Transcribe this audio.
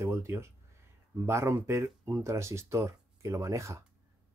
Voltios, va a romper un transistor que lo maneja.